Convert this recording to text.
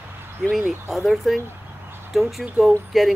You mean the other thing? Don't you go getting